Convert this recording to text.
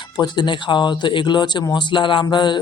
প্রতিদিনে খাওয়া হতো। এগুলো হচ্ছে মশলা। আর আমরা।